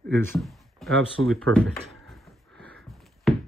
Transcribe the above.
Is absolutely perfect.